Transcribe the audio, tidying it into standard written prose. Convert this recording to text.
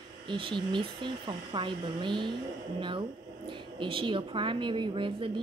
Is she missing from private land? No. Is she a primary resident?